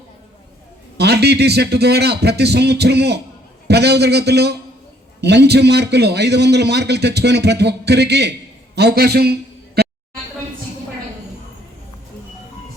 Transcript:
RDT set ద్వారా ప్రతి సంవత్సరము 10వ తరగతిలో మంచి మార్కులు 500 మార్కులు తెచ్చుకొని ప్రతి ఒక్కరికి అవకాశం. మాత్రం సిగ్గుపడకూడదు.